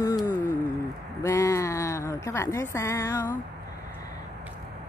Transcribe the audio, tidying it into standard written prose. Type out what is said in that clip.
Wow, các bạn thấy sao?